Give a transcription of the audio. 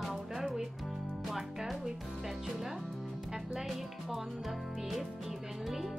Powder with water with spatula. Apply it on the face evenly.